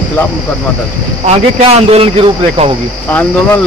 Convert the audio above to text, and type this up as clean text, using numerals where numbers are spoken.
खिलाफ मुकदमा दर्ज करें। आगे क्या आंदोलन की रूपरेखा होगी? आंदोलन।